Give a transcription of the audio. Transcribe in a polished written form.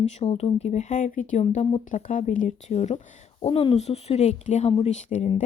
Olduğum gibi her videomda mutlaka belirtiyorum. Ununuzu sürekli hamur işlerinde